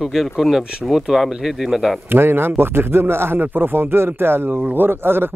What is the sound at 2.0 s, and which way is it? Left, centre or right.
A man's voice, right.